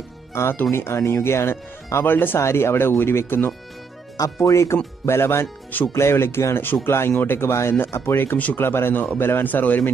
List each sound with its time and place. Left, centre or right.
0.3 s speech: left
2.3 s speech: left
4.4 s speech: left
5.0 s speech: left
7.3 s a man's voice: left